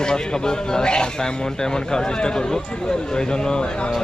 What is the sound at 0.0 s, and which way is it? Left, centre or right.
Speech, centre.